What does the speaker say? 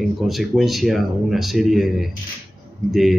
En consecuencia, una serie de